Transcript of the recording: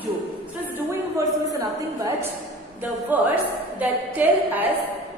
Do. So doing words means nothing but the words that tell us.